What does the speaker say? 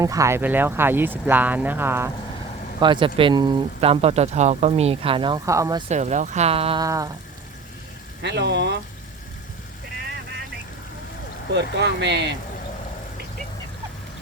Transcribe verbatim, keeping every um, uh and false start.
ขายไปแล้วค่ะ ยี่สิบ ล้านนะคะ ก็จะเป็นปั๊มปตทก็มีค่ะ น้องเขาเอามาเสิร์ฟแล้วค่ะ ฮัลโหล เปิดกล้องแม่